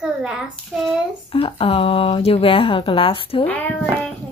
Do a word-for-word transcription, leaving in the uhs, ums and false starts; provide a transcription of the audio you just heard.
Glasses. Uh-oh, you wear her glass too? I wear.